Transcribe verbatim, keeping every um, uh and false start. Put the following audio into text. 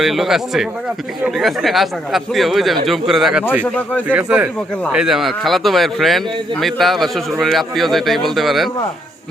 লোক আসছে, ঠিক আছে, আত্মীয়, ওই যে আমি জুম করে দেখাচ্ছি, ঠিক আছে। এই যে আমার খালাতো ভাইয়ের ফ্রেন্ড, মিতা বা শ্বশুর বাড়ির আত্মীয় যেটাই বলতে পারেন।